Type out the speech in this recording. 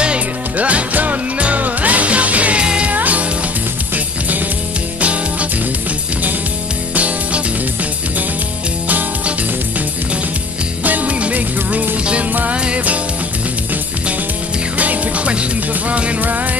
I don't know, I don't care. When we make the rules in life, we create the questions of wrong and right.